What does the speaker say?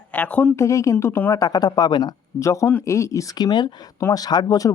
এখন থেকেই কিন্তু তোমরা টাকাটা পাবে না। যখন এই স্কিমের তোমার 60 বছর।